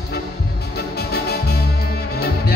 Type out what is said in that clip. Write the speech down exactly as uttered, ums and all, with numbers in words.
Donde